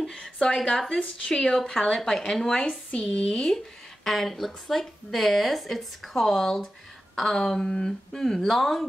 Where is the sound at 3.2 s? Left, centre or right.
Centre.